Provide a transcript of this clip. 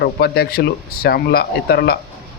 ఉపాధ్యక్షులు శ్యామల ఇతరుల.